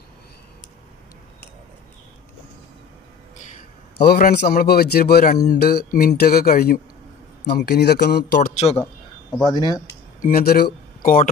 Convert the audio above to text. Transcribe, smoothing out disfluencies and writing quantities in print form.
അപ്പോൾ ഫ്രണ്ട്സ്, നമ്മളിപ്പോൾ വെച്ചിപ്പോൾ 2 മിനിറ്റൊക്കെ കഴിഞ്ഞു. നമുക്കിനി ഇതൊക്കെ ഒന്ന് തുടച്ച് നോക്കാം. അപ്പോൾ അതിന് ഇങ്ങനത്തെ ഒരു കോട്ടൺ.